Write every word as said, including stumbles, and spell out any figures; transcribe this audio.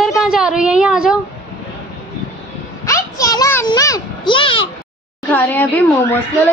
कहाँ जा रही है, यहीं आ जाओ। चलो अन्ना, ये खा रहे हैं अभी मोमोज।